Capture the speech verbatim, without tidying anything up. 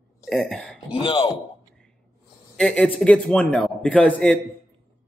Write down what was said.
Eh. No. It, it's, it gets one no because it.